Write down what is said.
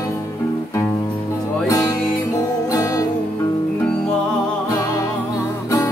Sa imong gugma.